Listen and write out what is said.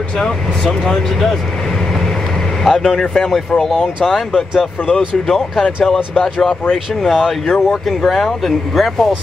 Works out, sometimes it doesn't. I've known your family for a long time, but for those who don't, kind of tell us about your operation, your working ground, and Grandpa.